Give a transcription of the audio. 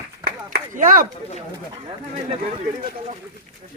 Siap.